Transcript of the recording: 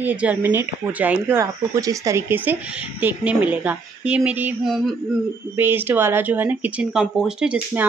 ये जर्मिनेट हो जाएंगे और आपको कुछ इस तरीके से देखने मिलेगा। ये मेरी होम बेस्ड वाला जो है ना किचन कंपोस्ट है, जिसमें।